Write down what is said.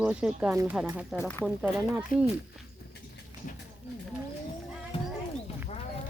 ช่วยกันค่ะนะคะ แต่ละคนแต่ละหน้าที่